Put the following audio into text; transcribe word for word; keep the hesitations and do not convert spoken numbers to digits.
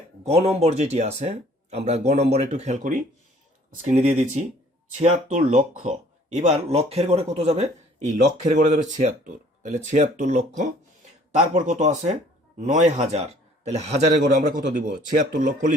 গ নম্বর যেটি আছে, আমরা গ নম্বর একটু খেয়াল করি, স্ক্রিনে দিয়ে দিচ্ছি, ছিয়াত্তর লক্ষ। এবার লক্ষের ঘরে কত যাবে? এই লক্ষের ঘরে যাবে ছিয়াত্তর, তাহলে ছিয়াত্তর লক্ষ। তারপর কত আছে? নয় হাজার, তাহলে হাজারের ঘরে আমরা কত দিব? ছিয়াত্তর লক্ষ।